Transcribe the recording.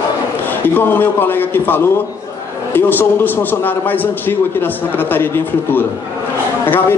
E como o meu colega aqui falou, eu sou um dos funcionários mais antigos aqui da Secretaria de Infraestrutura. Acabei